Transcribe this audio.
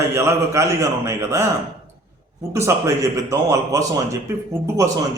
ఎలాగో ఖాళీగానే ఉన్నాయి కదా, ఫుడ్ సప్లై చేపిద్దాం వాళ్ళ కోసం అని చెప్పి, ఫుడ్ కోసం అని.